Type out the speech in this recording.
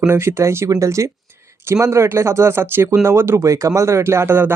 1983 क्विंटलची. किमान दर भेटले 7,789 रुपये, कमाल दर भेटले 8,010.